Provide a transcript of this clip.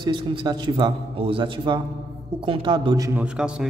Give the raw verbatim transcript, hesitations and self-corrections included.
Vocês como se ativar ou desativar o contador de notificações.